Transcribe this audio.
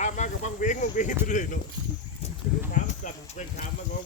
มากับบังเวงบังเวงตัวเลยเนาะ ขาสั่นเป็นขามาก็